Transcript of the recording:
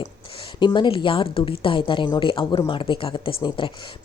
ನಿಮ್ಮ ಮನೇಲಿ ಯಾರು ದುಡಿತಾ ಇದ್ದಾರೆ ನೋಡಿ, ಅವರು ಮಾಡಬೇಕಾಗತ್ತೆ ಸ್ನೇಹಿತರೆ.